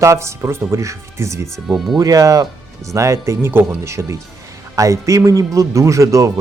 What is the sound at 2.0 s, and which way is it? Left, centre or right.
Speech, right.